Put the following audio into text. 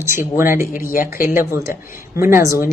Wuce gona da iri, ya kai level da muna zaune.